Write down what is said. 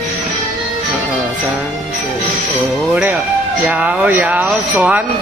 2、3、4、5、6，摇摇转。